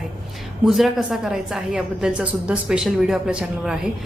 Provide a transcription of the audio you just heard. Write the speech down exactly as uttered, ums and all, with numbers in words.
मुजरा कसा करायचा आहे याबद्दलचा सुद्धा स्पेशल व्हिडिओ आपल्या चॅनलवर आहे.